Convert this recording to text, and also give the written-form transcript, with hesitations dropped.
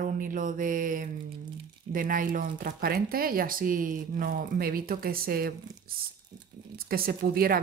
Un hilo de nylon transparente y así no me evito que se pudiera.